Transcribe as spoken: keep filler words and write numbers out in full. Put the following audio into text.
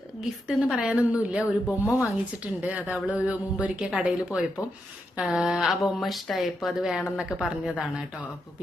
Gift എന്ന് പറയാനൊന്നുമില്ല, ഒരു ബൊമ്മ വാങ്ങിച്ചിട്ടുണ്ട്. അത് അവള് ഒരു മുമ്പൊരിക്കൽ കടയിൽ പോയപ്പോൾ ആ ബൊമ്മ ഇഷ്ടമായപ്പോൾ അത് വേണമെന്നൊക്കെ പറഞ്ഞതാണ് കേട്ടോ. അപ്പോൾ.